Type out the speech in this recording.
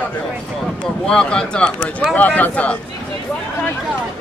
Walk and talk, Reggie. Walk and talk. Walk and talk.